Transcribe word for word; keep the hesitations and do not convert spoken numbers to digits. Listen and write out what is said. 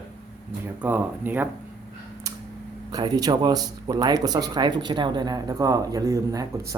นะครับก็นี่ครับ ใครที่ชอบก็กดไลค์กด subscribe ทุก channel ด้วยนะ แล้วก็อย่าลืมนะกด